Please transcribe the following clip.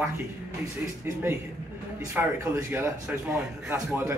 Wacky. He's me. His favourite colour's yellow, so is mine. That's why I don't.